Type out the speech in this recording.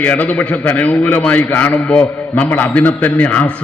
ഇടതുപക്ഷത്തിന് അനുകൂലമായി കാണുമ്പോൾ നമ്മൾ അതിനെ തന്നെ.